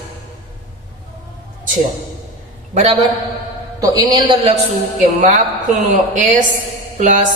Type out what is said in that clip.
છે, બરાબર? તો એની અંદર લખશું કે માપ ખૂણો S plus.